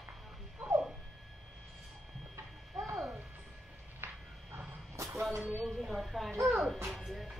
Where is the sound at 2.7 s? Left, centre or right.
Right.